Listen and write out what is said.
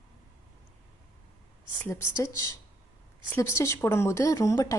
Slip stitch. Slip stitch போடும்போது ரொம்ப